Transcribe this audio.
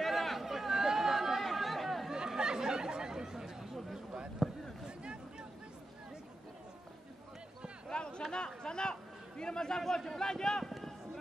Μπράβο, ξανά, ξανά. Πήρε μαζά και πλάγια.